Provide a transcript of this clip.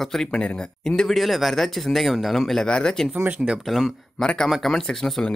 Subscribe பண்ணிருங்க. இந்த வீடியோவில் வேறு ஏதாச்சும் சந்தேகம் இருந்தாலும் இல்லை வேறு ஏதாச்சும் இன்ஃபர்மேஷன் தேவைப்பட்டாலும் மறக்காம கமெண்ட் செக்ஷனில் சொல்லுங்கள்.